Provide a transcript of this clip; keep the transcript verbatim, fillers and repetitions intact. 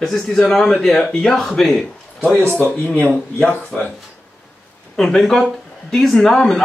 Es ist dieser Name der Jahwe. To jest to imię Jahwe. Und wenn Gott diesen Namen